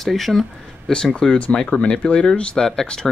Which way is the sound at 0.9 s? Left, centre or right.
Centre.